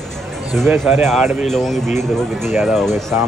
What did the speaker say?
सुबह 8:30 बजे लोगों की भीड़ देखो कितनी ज़्यादा हो गई। शाम।